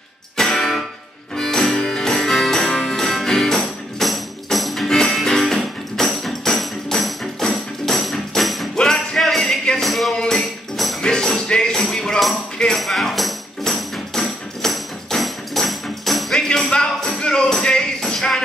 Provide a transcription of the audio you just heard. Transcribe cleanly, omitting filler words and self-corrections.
Well, I tell you, it gets lonely. I miss those days when we would all camp out, thinking about the good old days and trying